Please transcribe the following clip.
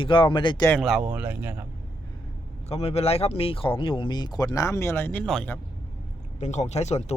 ก็ไม่ได้แจ้งเราอะไรเงี้ยครับ ก็ไม่เป็นไรครับมีของอยู่มีขวดน้ำมีอะไรนิดหน่อยครับ เป็นของใช้ส่วนตัว